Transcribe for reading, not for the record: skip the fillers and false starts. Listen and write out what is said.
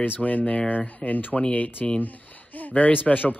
Win there in 2018. Very special.